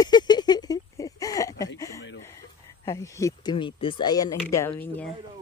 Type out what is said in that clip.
I hate tomatoes. I hate tomatoes. Ayan, ang dami niya.